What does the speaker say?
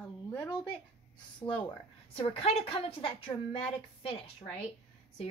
A little bit slower. So we're kind of coming to that dramatic finish, right? So you're